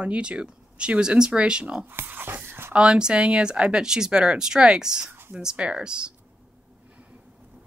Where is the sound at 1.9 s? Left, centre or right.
Right.